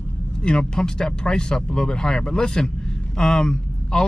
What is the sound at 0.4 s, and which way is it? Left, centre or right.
Speech, left.